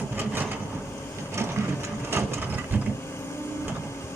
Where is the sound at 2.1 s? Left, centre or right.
Right.